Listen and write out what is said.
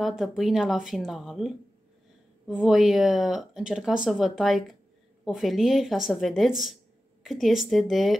Arată pâinea la final. Voi încerca să vă tai o felie ca să vedeți cât este de